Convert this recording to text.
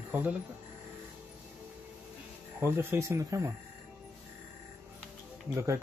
Hold it like that. Hold it facing the camera. Look at.